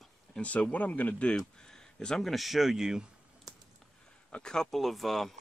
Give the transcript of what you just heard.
And so what I'm going to do is I'm going to show you a couple of